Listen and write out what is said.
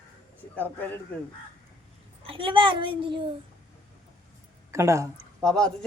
കറക്റ്റായിട്ട് എടുക്കരുത്. അതിൽ വേറെ എന്തിലോ. കണ്ടാ? ബാബ അത്.